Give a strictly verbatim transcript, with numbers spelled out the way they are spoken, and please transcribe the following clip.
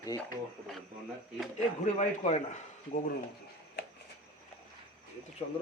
এ ঘুরে বাইট করে না গোবরের মতো। এ তো চন্দ্র।